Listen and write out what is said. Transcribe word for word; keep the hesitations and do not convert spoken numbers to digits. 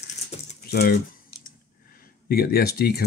So you get the S D card.